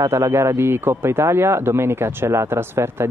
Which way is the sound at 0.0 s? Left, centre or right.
Right.